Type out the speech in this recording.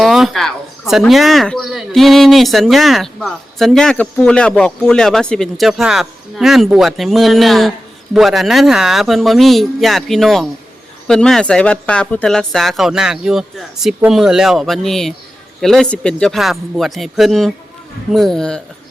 เก่า สัญญา นี่สัญญา บอก สัญญากับปู่แล้วบอกปู่แล้วว่าสิเป็นเจ้าภาพ งานบวชให้10,000บวชอนาถาเพิ่นบ่มีญาติพี่น้อง เพิ่นมาใส่วัดป่าพุทธรักษาเขานาคอยู่10กว่ามื้อแล้ววันนี้ก็เลยสิเป็นเจ้าภาพบวชให้เพิ่น มื้อ